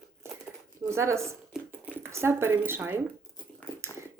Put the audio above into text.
Тому зараз все перемішаю.